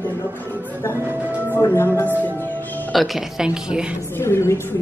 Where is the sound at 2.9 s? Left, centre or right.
Centre.